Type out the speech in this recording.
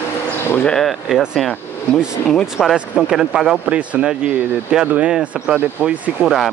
Hoje é assim, muitos parecem que estão querendo pagar o preço, né, de ter a doença para depois se curar.